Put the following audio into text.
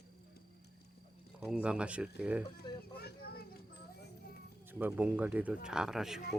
건강하실 때 정말 몸 관리를 잘 하시고.